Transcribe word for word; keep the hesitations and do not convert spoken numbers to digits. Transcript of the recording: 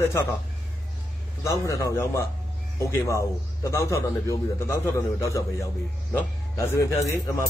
ခြောက်ထောင် တစ်သောင်းခုနစ်ထောင်ရောင်းမှ โอเคပါ။ ဟိုတစ်သောင်းခြောက်ထောင်နဲ့ပြောပြီးတော့တစ်သောင်းခြောက်ထောင်နဲ့တောက်လျှောက်ပဲရောင်းပြီးနော်။ ဒါဆိုရင်ဖြန်းစီအမ။